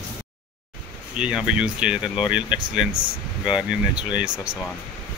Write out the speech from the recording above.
ये यहाँ पे यूज़ किया जाता है L'Oreal excellence, Garnier natural, ये सब सामान।